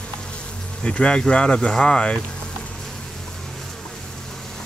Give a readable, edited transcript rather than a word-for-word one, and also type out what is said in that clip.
They dragged her out of the hive.